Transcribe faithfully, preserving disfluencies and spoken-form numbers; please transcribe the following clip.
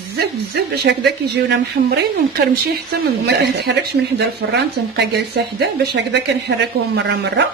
بزاف بزاف باش هكذا كيجيونا محمرين ومقرمشين حتى من الداخل. وما كنتحركش من حدا الفران، تنبقى جالسة حداه باش هكذا كنحركهم مرة مرة.